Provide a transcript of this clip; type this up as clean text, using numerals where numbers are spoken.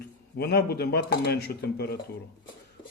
Вона буде мати меншу температуру.